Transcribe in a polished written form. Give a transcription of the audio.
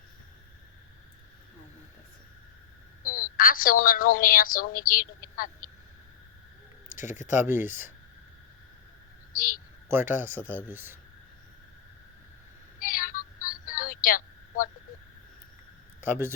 আমার কাছে। আছে, ওনার রুমে আছে, উনি যে রুমে থাকে। সেটা কি তাবিজ? জি। কয়টা আছে তাবিজ? দুইটা। তাবিজ।